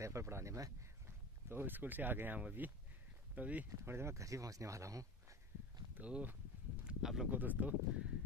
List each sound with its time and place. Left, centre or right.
0.0 s speech: right
1.5 s speech: right
3.8 s speech: right
5.9 s speech: right
6.8 s a sound: centre
7.2 s speech: right